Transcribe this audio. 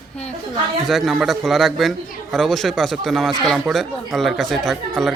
হ্যাঁ, খোলা আছে। যাই হোক, নাম্বারটা খোলা রাখবেন। আর অবশ্যই পাঁচ ওয়াক্ত নামাজ কালাম পড়ে আল্লাহর কাছে থাক, আল্লাহর।